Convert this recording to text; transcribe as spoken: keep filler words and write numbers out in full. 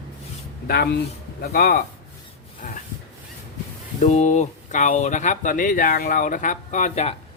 ดำแล้วก็ อ่า ดูเก่านะครับ ตอนนี้ยางเรานะครับก็จะ